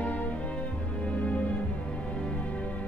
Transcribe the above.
(no speech)